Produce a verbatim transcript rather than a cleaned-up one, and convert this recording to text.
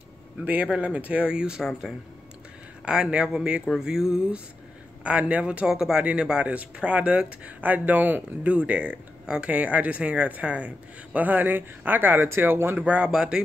Baby, let me tell you something. I never make reviews. I never talk about anybody's product. I don't do that. Okay, I just ain't got time. But honey, I gotta tell Wunderbrow about they.